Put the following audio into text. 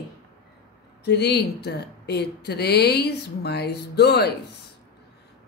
33 mais 2.